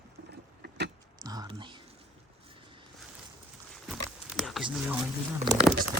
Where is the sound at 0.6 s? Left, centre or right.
Right.